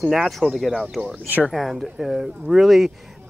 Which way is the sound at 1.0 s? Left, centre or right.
Right.